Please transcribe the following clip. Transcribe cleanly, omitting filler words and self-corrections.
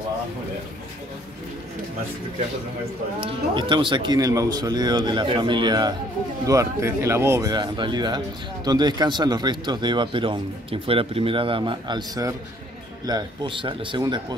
Estamos aquí en el mausoleo de la familia Duarte, en la bóveda en realidad, donde descansan los restos de Eva Perón, quien fue la primera dama al ser la segunda esposa.